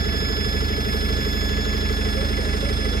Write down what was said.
(no speech)